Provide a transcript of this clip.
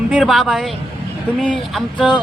गंभीर बाब आहे. तुम्ही आमचं.